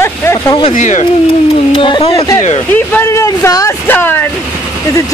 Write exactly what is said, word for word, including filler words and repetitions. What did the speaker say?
What's wrong with you? What's wrong with you? He put an exhaust on. Is it